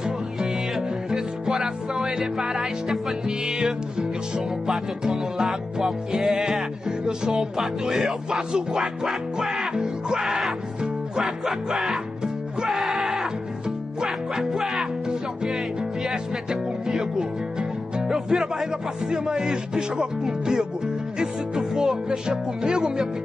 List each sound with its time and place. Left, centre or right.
0.0 s music: centre
4.4 s speech: centre
12.6 s music: centre
16.4 s speech: centre
19.1 s speech: centre